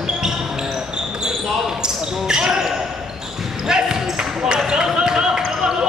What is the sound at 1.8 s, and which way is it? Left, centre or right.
Basketball bounce, centre.